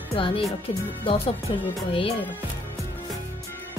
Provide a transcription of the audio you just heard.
이 안에 이렇게 넣어서 붙여줄 거예요. 이렇게.